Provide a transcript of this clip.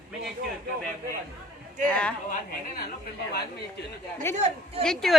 ไม่ใช่จืดกับแบบนี้ จ้ะ เบาหวานแห้งนั่นน่ะเราเป็นเบาหวานไม่ใช่จืด ยายจืด